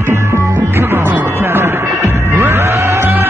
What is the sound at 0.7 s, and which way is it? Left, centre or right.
Music, right.